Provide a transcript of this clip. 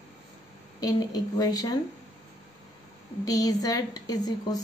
In equation dz is equals.